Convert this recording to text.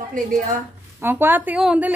Sukli di ah. Ang kwati oh, dali.